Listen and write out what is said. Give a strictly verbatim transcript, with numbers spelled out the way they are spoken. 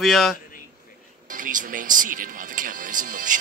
Please remain seated while the camera is in motion.